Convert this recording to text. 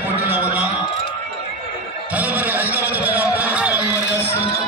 పోటీలో ఉన్న తదుపరి ఐదవ జతగా పోలీసు స్వామి వారి.